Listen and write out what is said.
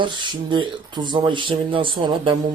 Şimdi tuzlama işleminden sonra ben bu